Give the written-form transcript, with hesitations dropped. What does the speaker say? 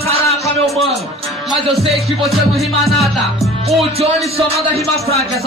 Caraca, meu mano, mas eu sei que você não rima nada. O Johnny só manda rima fraca. Essa